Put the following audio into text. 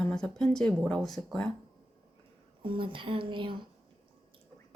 담아서 편지에 뭐라고 쓸 거야? 엄마 사랑해요.